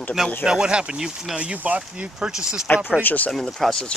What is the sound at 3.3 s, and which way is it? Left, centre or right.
Speech, centre.